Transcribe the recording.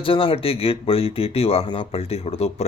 ಸಜ್ಜನಹಟ್ಟಿ gate ಬಳಿ TT ವಾಹನ ಪಲ್ಟಿ ಹೊಡೆದು.